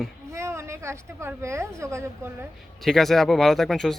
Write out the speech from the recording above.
হ্যাঁ, অনেক আসতে পারবে যোগাযোগ করলে। ঠিক আছে আপু, ভালো থাকবেন, সুস্থ।